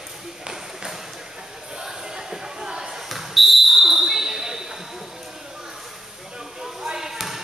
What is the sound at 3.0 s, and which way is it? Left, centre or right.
Basketball bounce, centre.